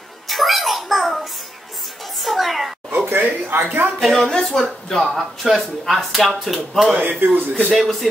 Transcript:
Toilet bowl swirl. Okay, I got that. And on this one, dog, trust me, I scalped to the bone. But if it was because they were sitting.